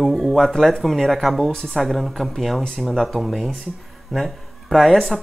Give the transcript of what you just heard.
O Atlético Mineiro acabou se sagrando campeão em cima da Tombense, né? Para essa